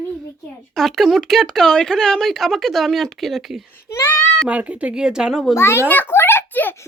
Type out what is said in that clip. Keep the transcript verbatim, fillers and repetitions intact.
আটকে মুটকে আটকাও এখানে, আমি আমাকে দাও, আমি আটকে রাখি। মার্কেটে গিয়ে জানো বন্ধুরা করেছে।